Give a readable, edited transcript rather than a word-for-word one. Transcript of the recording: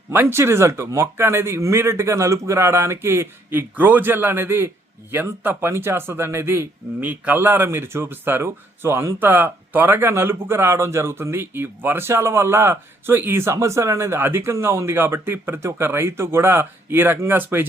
మంచి రిజల్ట్. మొక్క అనేది ఇమ్మీడియట్గా నలుపుకు రావడానికి ఈ గ్రోజెల్ అనేది ఎంత పని చేస్తుంది అనేది మీ కళ్ళారా మీరు చూపిస్తారు. సో అంత త్వరగా నలుపుకు రావడం జరుగుతుంది ఈ వర్షాల వల్ల. సో ఈ సమస్యలు అనేది అధికంగా ఉంది కాబట్టి ప్రతి ఒక్క రైతు కూడా ఈ రకంగా స్ప్రే.